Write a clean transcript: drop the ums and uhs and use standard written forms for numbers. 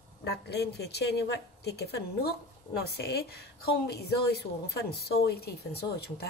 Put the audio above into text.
Đặt lên phía trên như vậy thì cái phần nước nó sẽ không bị rơi xuống phần xôi, thì phần xôi của chúng ta.